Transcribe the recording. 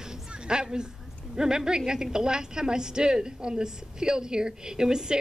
I was remembering, I think the last time I stood on this field here, it was